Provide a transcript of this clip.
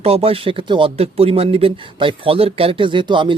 টব হয় সেক্ষেত্রে অর্ধেক পরিমাণ নেবেন। তাই ফলের ক্যারেটে যেহেতু আমি